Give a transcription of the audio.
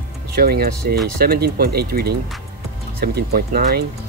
Showing us a 17.8 reading, 17.9.